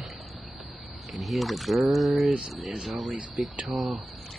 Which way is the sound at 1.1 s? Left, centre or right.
Centre.